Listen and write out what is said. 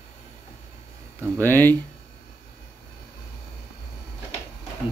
Também.